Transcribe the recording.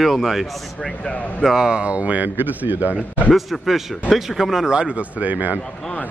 Real nice. Breakdown. Oh man, good to see you, Donnie. Mr. Fisher, thanks for coming on a ride with us today, man. Rock on.